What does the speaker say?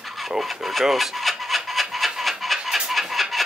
Oh, there it goes.